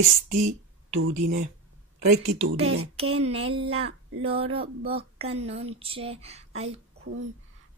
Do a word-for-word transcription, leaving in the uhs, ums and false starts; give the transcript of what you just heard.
Rettitudine. Rettitudine. Perché nella loro bocca non c'è alcun.